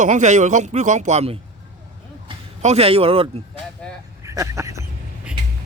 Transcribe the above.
ของแท้อยู่ของหรือของปลอมนี่ ของแท้อยู่บ่รถ แท้แท้